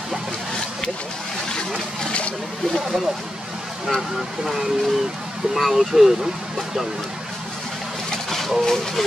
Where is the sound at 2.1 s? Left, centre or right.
Left.